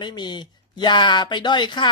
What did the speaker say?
ไม่มี อย่าไปด้อยค่า